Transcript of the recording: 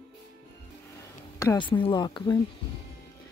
Красный лаковый.